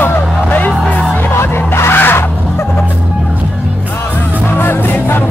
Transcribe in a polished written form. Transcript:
베이스 씹어진다!